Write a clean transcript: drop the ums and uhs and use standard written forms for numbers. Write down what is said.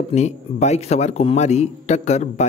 अपने बाइक सवार को मारी टक्कर।